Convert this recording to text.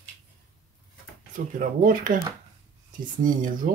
Супер обложка. Тиснение золота.